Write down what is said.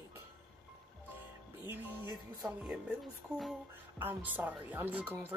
Maybe if you saw me in middle school, I'm sorry. I'm just going for